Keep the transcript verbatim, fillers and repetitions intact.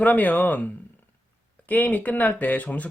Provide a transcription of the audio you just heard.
그러면 게임이 끝날 때 점수